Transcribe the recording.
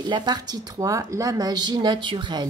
La partie 3, la magie naturelle.